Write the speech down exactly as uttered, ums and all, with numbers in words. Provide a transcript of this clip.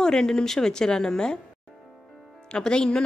ஒரு ரெண்டு நிமிஷம் வச்சிடலாம் நம்ம. அப்போ தான் இன்னும்.